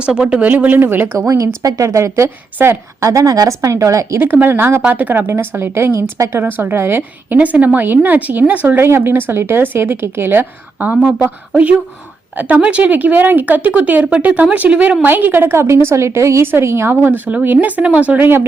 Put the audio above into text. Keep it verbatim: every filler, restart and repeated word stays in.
போட்டு வெளு வெளுன்னு விழுக்கவும் இங்க இன்ஸ்பெக்டர் தடுத்து, சார் அதான் நாங்கள் அரெஸ்ட் பண்ணிட்டோம்ல, இதுக்கு மேலே நாங்கள் பார்த்துக்கிறோம் அப்படின்னு சொல்லிட்டு இங்கே இன்ஸ்பெக்டரும் சொல்றாரு. என்ன சின்னம்மா, என்ன ஆச்சு, என்ன சொல்றீங்க அப்படின்னு சொல்லிட்டு சேது கேட்கல, ஆமாப்பா, ஐயோ தமிழ்ச்செல்விக்கு வேற அங்கே கத்தி குத்தி ஏற்பட்டு தமிழ்ச்செல்வி வேற மயங்கி கிடக்கு அப்படின்னு சொல்லிட்டு ஈஸ்வரி ஞாபகம் வந்து சொல்லுவோம். என்ன சினிமா சொல்றீங்க?